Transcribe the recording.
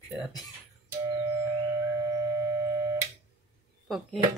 Poquito.